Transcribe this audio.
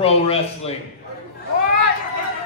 Pro Wrestling.